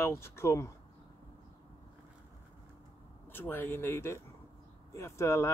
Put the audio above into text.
To come to where you need it. You have to allow.